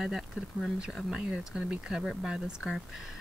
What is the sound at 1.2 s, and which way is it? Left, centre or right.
Speech, centre.